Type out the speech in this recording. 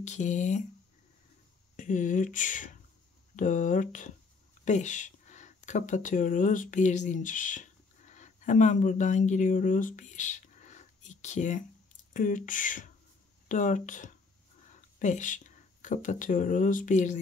2, 3, 4, 5. Kapatıyoruz. Bir zincir. Hemen buradan giriyoruz. 1, 2, 3, 4, 5. Kapatıyoruz. Bir zincir.